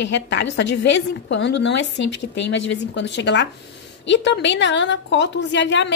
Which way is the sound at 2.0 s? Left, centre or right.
Left.